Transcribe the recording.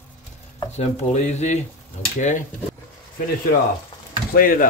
Simple, easy, okay? Finish it off. Plate it up.